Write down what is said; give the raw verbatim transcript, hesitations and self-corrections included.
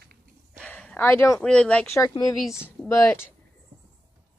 I don't really like shark movies, but